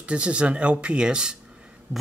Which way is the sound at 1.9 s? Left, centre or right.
Right.